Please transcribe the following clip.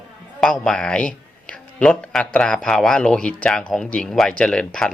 เป้าหมาย ลดอัตราภาวะโลหิตจางของหญิงวัยเจริญพันธุ์